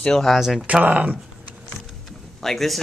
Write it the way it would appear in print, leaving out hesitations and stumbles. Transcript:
Still hasn't come. Like, this